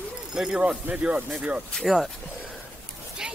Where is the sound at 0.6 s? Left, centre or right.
Right.